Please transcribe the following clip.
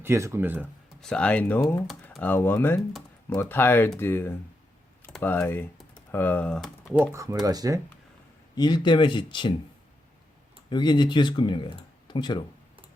뒤에서 꾸며서. So I know a woman 뭐 tired by her work 뭐라 하시지? 일 때문에 지친. 여기 이제 뒤에서 꾸미는 거야. 통째로.